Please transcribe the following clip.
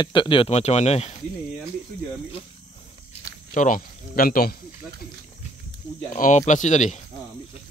Method dia tu macam mana eh? Ini ambil tu je, ambil tu. Corong, gantung. Plastik hujan. Oh, plastik tadi. Ha, ambil plastik.